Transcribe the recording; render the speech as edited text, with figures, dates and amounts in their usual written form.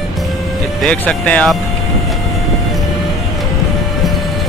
ये देख सकते हैं आप।